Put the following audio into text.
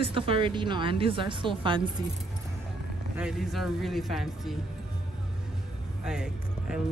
Stuff already, you know, and these are so fancy. Like, these are really fancy. Like, I